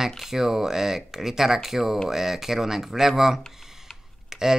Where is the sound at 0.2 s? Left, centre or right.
Centre.